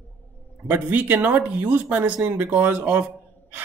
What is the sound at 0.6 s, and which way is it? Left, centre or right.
A woman's voice, right.